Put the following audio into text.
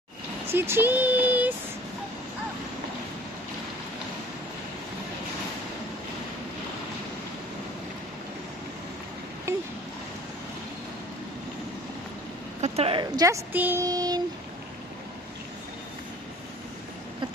Si Cheese! Qatar, Justin!